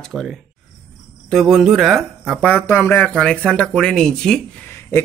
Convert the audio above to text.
করে। তো বন্ধুরা, আপাতত আমরা কানেকশানটা করে নিয়েছি।